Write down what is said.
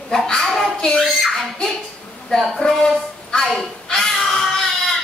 The arrow came and hit the crow's eye. Ah!